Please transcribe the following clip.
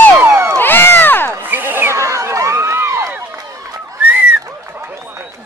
Yeah!